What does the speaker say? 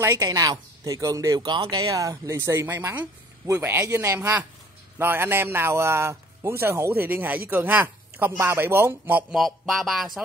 Lấy cây nào thì Cường đều có cái lì xì may mắn vui vẻ với anh em ha. Rồi anh em nào muốn sở hữu thì liên hệ với Cường ha. 0374 1133 6.